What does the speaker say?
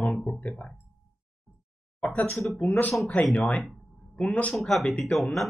করতে পারে। অর্থাৎ শুধু পূর্ণ সংখ্যাই নয়, পূর্ণ সংখ্যা ব্যতীত অন্যান্য।